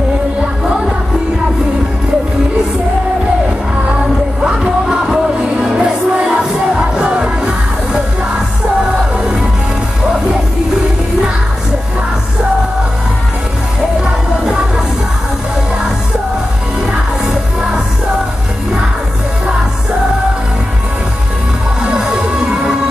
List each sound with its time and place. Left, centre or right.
4.8 s music: centre
21.9 s music: centre